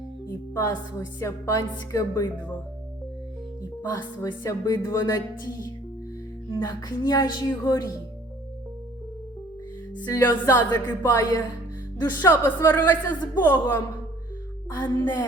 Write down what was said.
І паслося панське бидло, і паслося бидло на княжій горі. Сльоза закипає, душа посварилася з Богом, а не.